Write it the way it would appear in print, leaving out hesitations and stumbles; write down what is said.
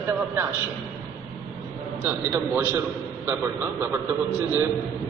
ভাবনা আসে? না, এটা বয়সের ব্যাপার না, ব্যাপারটা হচ্ছে যে